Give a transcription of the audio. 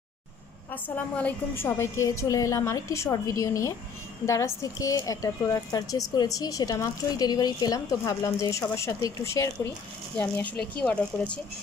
আসসালামু আলাইকুম সবাইকে, চলে এলাম আরেকটি শর্ট ভিডিও নিয়ে। দারাজ থেকে একটা প্রোডাক্ট পারচেস করেছি, সেটা মাত্রই ডেলিভারি পেলাম, তো ভাবলাম যে সবার সাথে একটু শেয়ার করি যে আমি আসলে কি অর্ডার করেছি।